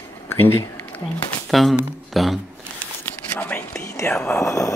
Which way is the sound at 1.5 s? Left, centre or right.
Centre.